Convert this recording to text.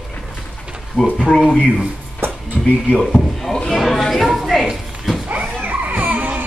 Will prove you to be guilty.